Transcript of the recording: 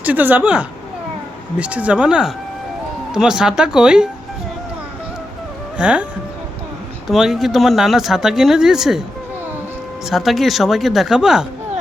বৃষ্টিতে যাবা? বৃষ্টি যাবা না? তোমার ছাতা কই? হ্যাঁ, তোমাকে কি তোমার নানা ছাতা কিনে দিয়েছে? ছাতা কি সবাইকে দেখাবা?